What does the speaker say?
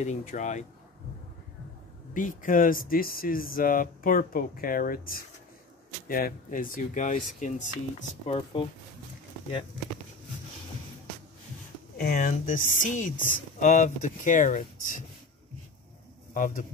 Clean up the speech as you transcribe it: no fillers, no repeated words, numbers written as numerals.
Getting dry because this is a purple carrot. Yeah, as you guys can see, it's purple. Yeah. And the seeds of the carrot, of the